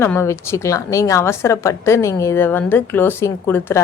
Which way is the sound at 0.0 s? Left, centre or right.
Centre.